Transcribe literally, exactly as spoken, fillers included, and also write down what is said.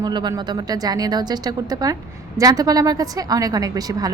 মূল্যবান মতামতটা জানিয়ে দেওয়ার চেষ্টা করতে পারেন। জানতে পারলে আমার কাছে অনেক অনেক বেশি ভালো।